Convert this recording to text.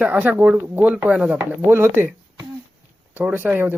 अशा गोल गोल पोळ्या आपल्या गोल होते, थोडंसं हे होते.